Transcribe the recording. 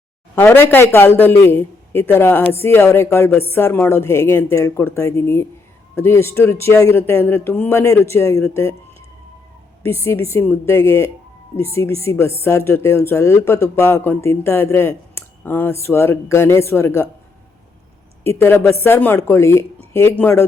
ಅವರೆಕಾಯಿ ಕಾಲದಲ್ಲಿ ಈ ಥರ ಹಸಿ ಅವರೆಕಾಳು ಬಸ್ಸಾರು ಮಾಡೋದು ಹೇಗೆ ಅಂತ ಹೇಳ್ಕೊಡ್ತಾ ಇದ್ದೀನಿ. ಅದು ಎಷ್ಟು ರುಚಿಯಾಗಿರುತ್ತೆ ಅಂದರೆ ತುಂಬಾ ರುಚಿಯಾಗಿರುತ್ತೆ. ಬಿಸಿ ಬಿಸಿ ಮುದ್ದೆಗೆ ಬಿಸಿ ಬಿಸಿ ಬಸ್ಸಾರು ಜೊತೆ ಒಂದು ಸ್ವಲ್ಪ ತುಪ್ಪ ಹಾಕೊಂಡು ತಿಂತಾಯಿದ್ರೆ ಸ್ವರ್ಗನೇ ಸ್ವರ್ಗ. ಈ ಥರ ಬಸ್ಸಾರು ಮಾಡ್ಕೊಳ್ಳಿ. ಹೇಗೆ ಮಾಡೋದು?